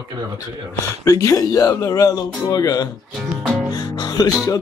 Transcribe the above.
Klockan över 3. Vilken jävla random fråga. Har du kört?